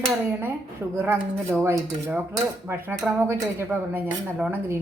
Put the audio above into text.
അറിയണേ ഷുഗർ അങ്ങ് ലോ ആയിപ്പോയി. ഡോക്ടർ ഭക്ഷണക്രമമൊക്കെ ചോദിച്ചപ്പോൾ പറഞ്ഞത് ഞാൻ നല്ലോണം ഗ്രീൻ.